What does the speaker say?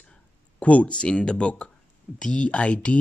quotes in the book. The idea.